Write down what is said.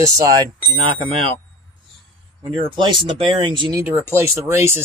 This side, you knock them out. When you're replacing the bearings, you need to replace the races.